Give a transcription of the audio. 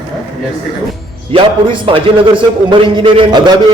यापूर्वीच माजी नगरसेवक उमर इंजिनियर यांनी आगामी.